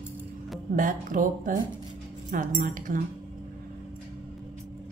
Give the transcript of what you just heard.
Back ரோப்பை அதை மாட்டிக்கலாம்.